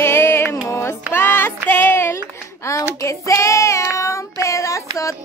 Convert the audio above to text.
Queremos pastel, aunque sea un pedazo.